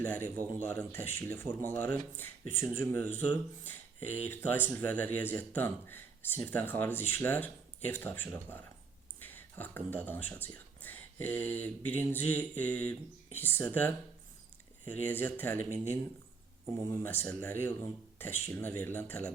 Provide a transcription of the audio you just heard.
Və onların təşkili formaları. Üçüncü mövzu ibtidai siniflərdə riyaziyyatdan sinifdən xaric işlər, ev tapşırıqları haqqında danışacağıq. Birinci hissədə riyaziyyat təliminin ümumi məsələləri, onun təşkilinə verilən tələbatlar.